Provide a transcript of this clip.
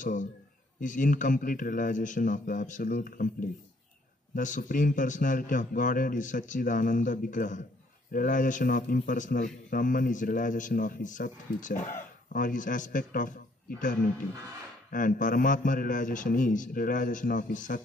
Soul is incomplete realization of the Absolute Complete. The Supreme Personality of Godhead is Satchidananda Vigraha. Realization of impersonal Brahman is realization of his Sat feature or his aspect of eternity. And Paramatma realization is realization of his Sat.